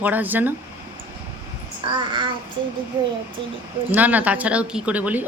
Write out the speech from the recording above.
পড়াস জানো? না না, তাছাড়াও কি করে বলি?